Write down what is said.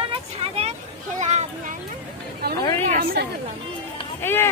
ছাদে খেলাম। এই।